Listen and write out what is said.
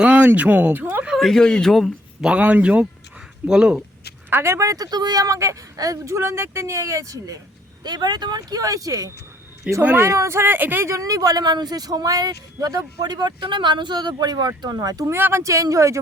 বাগান ঝোপ, এই যে ঝোপ, বাগান ঝোপ বলো। আগের বারে তো তুমি আমাকে ঝুলন দেখতে নিয়ে গিয়েছিলে, তো এবারে তোমার কি হয়েছে? সময়ের অনুসারে এটাই জন্যই বলে মানুষের সময়ের যত পরিবর্তন হয় মানুষের তত পরিবর্তন হয়। তুমিও এখন চেঞ্জ হয়েছো।